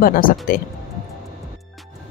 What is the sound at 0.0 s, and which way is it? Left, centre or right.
Speech, left.